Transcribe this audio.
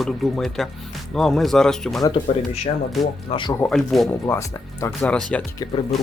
Думаєте. Ну а ми зараз цю монету переміщаємо до нашого альбому, власне. Так, зараз я тільки приберу.